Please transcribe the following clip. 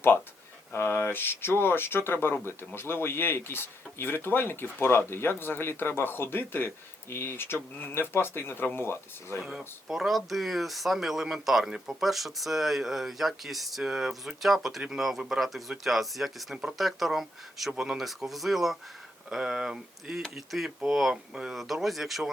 Впад. Що треба робити? Можливо, є якісь і в рятувальників поради, як взагалі треба ходити, і щоб не впасти і не травмуватися зайвий раз. Поради самі елементарні. По-перше, це якість взуття. Потрібно вибирати взуття з якісним протектором, щоб воно не сковзило. І йти по дорозі, якщо